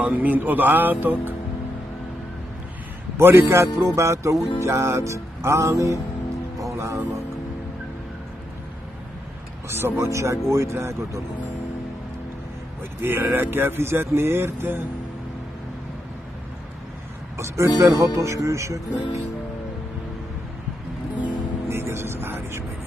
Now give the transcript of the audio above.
Mind odaálltak, barikád próbálta útját állni halálnak. A szabadság oly drága dolog, hogy vérrel kell fizetni érte. Az 56-os hősöknek még ez az ár is meg.